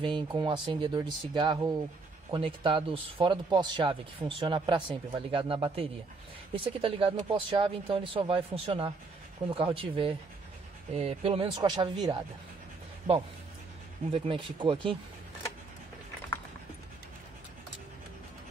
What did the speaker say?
Vem com um acendedor de cigarro conectados fora do pós-chave, que funciona para sempre, vai ligado na bateria. Esse aqui tá ligado no pós-chave, então ele só vai funcionar quando o carro tiver, pelo menos com a chave virada. Bom, vamos ver como é que ficou aqui.